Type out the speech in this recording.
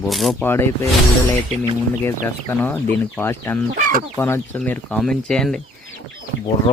బుర్ర పాడైపోయే వీడియోలు అయితే మీ ముందుకైతే తెస్తాను. దీని కాస్ట్ ఎంత కొనొచ్చు మీరు కామెంట్ చేయండి. బుర్ర.